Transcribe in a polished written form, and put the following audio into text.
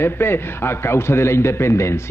Pepe a causa de la independencia.